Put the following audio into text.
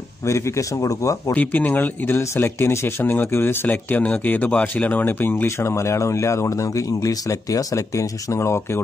Verification കൊടുക്കുക. OTP നിങ്ങൾ ഇതിൽ സെലക്ട് ചെയ്തതിന് ശേഷം നിങ്ങൾക്ക് ഇതിൽ സെലക്ട് ചെയ്യാം. നിങ്ങൾക്ക് ഏത് ഭാഷയിലാണ് വേണ്ടത്. ഇപ്പോൾ ഇംഗ്ലീഷാണ്, മലയാളം ഇല്ല. അതുകൊണ്ട് നിങ്ങൾക്ക് ഇംഗ്ലീഷ് സെലക്ട് ചെയ്യുക. സെലക്ട് ചെയ്തതിന് ശേഷം നിങ്ങൾ ഓക്കെ.